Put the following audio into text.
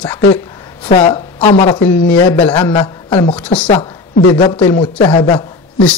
التحقيق، فأمرت النيابة العامة المختصة بضبط المتهمة.